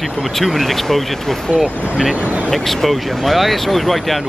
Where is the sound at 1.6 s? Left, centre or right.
Centre.